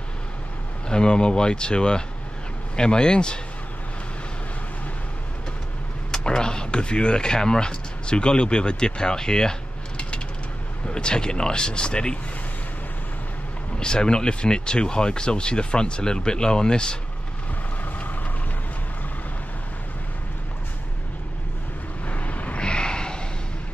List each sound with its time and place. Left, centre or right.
0.8 s speech: left
6.1 s speech: centre
13.7 s speech: left
22.0 s vehicle: left
22.6 s a sound: left